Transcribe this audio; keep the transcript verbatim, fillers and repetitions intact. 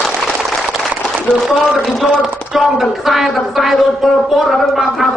គឺតតែគេយកចងទាំងខ្សែទាំងខ្សែដូចប៉ុលពតអានឹងបានថា។